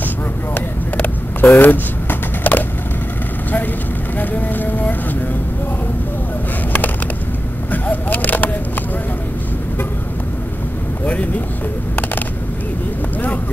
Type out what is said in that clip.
Turds. Try to get, you're not doing anything anymore? I don't know. I would put it. Why do you need shit? No.